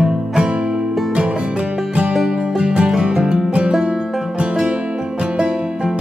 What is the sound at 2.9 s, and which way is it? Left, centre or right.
Music, centre.